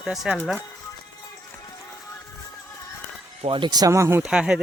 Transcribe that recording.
છે હાલ. પરીક્ષામાં શું થાય?